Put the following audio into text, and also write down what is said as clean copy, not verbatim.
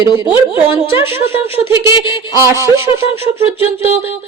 ওপর 50% থেকে 80% পর্যন্ত।